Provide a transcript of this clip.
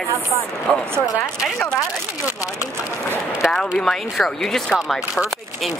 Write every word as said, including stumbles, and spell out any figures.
Have fun. Oh, sorry that. I didn't know that. I didn't know you were vlogging. That'll be my intro. You just got my perfect intro.